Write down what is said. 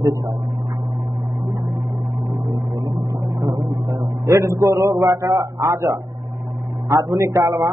एड्सको रोगबाट आज आधुनिक कालमा।